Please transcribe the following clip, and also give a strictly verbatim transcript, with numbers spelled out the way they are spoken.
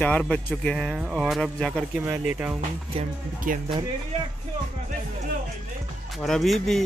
चार बज चुके हैं और अब जाकर के मैं लेटा हूँ कैंप के अंदर और अभी भी।